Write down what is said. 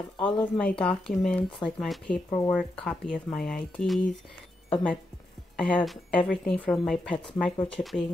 All of my documents, like my paperwork, copy of my IDs, I have everything from my pet's microchipping.